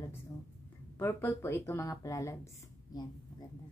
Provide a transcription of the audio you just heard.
Oh. Purple po ito mga palalabs. Yan, maganda.